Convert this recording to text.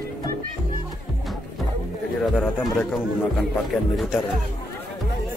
Jadi rata-rata mereka menggunakan pakaian militer.